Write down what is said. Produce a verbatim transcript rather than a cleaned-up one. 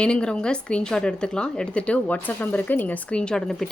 வேணுங்கிறவங்க ஸ்க்ரீன்ஷாட் எடுத்துக்கலாம். எடுத்துகிட்டு வாட்ஸ்அப் நம்பருக்கு நீங்கள் ஸ்க்ரீன்ஷாட் அனுப்பிட்டு.